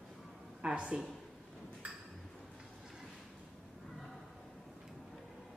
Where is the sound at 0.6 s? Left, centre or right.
Right.